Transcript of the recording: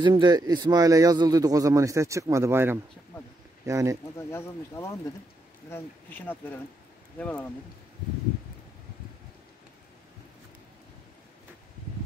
Bizim de İsmail'e yazıldıydık o zaman işte, çıkmadı bayram. Çıkmadı. Yani O da yazılmıştı, alalım dedim. Biraz peşinat verelim. Level alalım dedim.